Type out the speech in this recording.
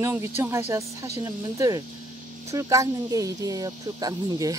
귀농귀촌 하시는 분들 풀 깎는 게 일이에요. 풀 깎는 게.